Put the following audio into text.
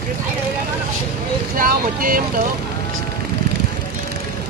Sao mà chia em được?